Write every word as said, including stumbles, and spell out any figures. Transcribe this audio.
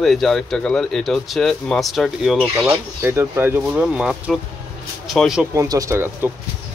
এই যে আরেকটা কালার, এটা হচ্ছে mustard yellow colour, এটার প্রাইসও পড়বে মাত্র ছয়শো পঞ্চাশ টাকা। তো।